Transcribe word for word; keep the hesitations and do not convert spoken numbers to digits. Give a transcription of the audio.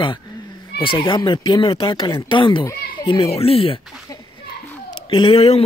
O sea, ya el pie me estaba calentando y me dolía. Y le digo yo a un